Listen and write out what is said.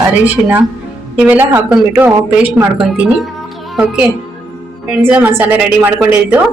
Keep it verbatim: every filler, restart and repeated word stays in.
ಅರಿಶಿನ ಇವೆಲ್ಲ ಹಾಕೊಂಡ್ಬಿಟ್ಟು ಪೇಸ್ಟ್ ಮಾಡ್ಕೊತೀನಿ. ಓಕೆ ಫ್ರೆಂಡ್ಸ್, ಮಸಾಲೆ ರೆಡಿ ಮಾಡ್ಕೊಂಡಿದ್ದು.